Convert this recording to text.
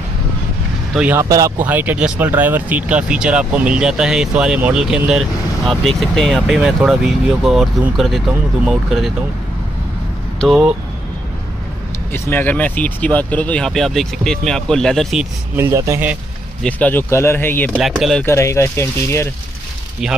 तो यहाँ पर आपको height adjustable driver seat का फीचर आपको मिल जाता है इस वाले मॉडल के अंदर। आप देख सकते हैं यहाँ पे मैं थोड़ा वीडियो को और जूम कर देता हूँ, जूम आउट कर देता हूँ। तो इसमें अगर मैं सीट्स की बात करूँ तो यहाँ पे आप देख सकते हैं इसमें आपको लेदर सीट्स मिल जाते हैं, जिसका जो कलर है ये ब्लैक कलर का रहेगा इसका इंटीरियर। यहाँ।